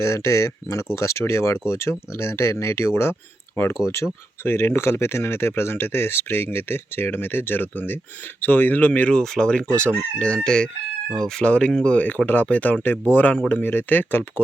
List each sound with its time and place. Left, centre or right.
0.0 s speech: left